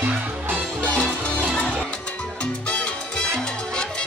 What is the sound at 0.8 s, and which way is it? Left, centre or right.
Music, left.